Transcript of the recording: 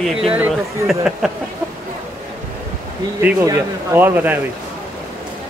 यकीन करो। ठीक हो गया। और बताएं भाई।